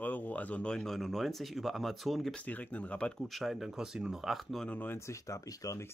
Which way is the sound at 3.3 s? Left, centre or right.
Centre.